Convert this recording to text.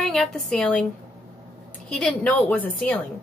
At the ceiling, he didn't know it was a ceiling.